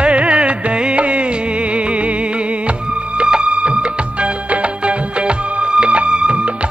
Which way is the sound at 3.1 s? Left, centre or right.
Right.